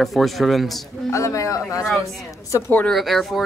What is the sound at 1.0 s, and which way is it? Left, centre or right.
Speech, left.